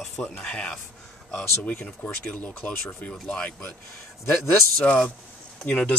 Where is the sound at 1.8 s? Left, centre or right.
Left.